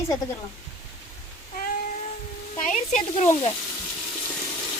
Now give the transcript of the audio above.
சேர்த்துக்கலாம். தயிர் சேர்த்துக்குருவோங்க.